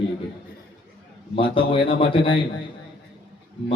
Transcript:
માતાઓ એના માટે નહીં.